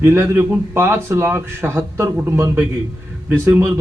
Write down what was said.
जिल्ह्यातील एकूण 5,00,076 कुटुंबांपैकी डिसेंबर.